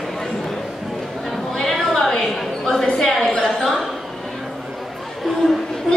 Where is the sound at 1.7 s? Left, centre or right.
Centre.